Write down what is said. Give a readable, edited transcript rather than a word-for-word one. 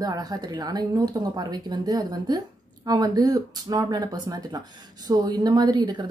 அழகாக தெரியலாம். ஆனால் இன்னொருத்தவங்க பார்வைக்கு வந்து அது வந்து அவன் வந்து நார்மலான பர்சனாக தெரியலாம். ஸோ இந்த மாதிரி இருக்கிறது.